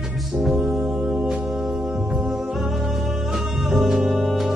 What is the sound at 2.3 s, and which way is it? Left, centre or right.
Music, centre.